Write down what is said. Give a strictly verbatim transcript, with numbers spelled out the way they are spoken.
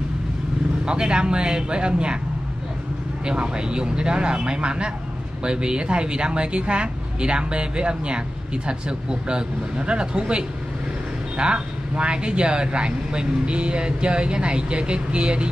Có cái đam mê với âm nhạc thì Hoàng phải dùng cái đó là may mắn á, bởi vì thay vì đam mê cái khác thì đam mê với âm nhạc thì thật sự cuộc đời của mình nó rất là thú vị. Đó, ngoài cái giờ rảnh mình đi chơi cái này chơi cái kia, đi.